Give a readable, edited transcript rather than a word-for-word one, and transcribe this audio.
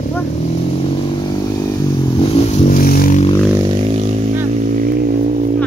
Wah. Nah.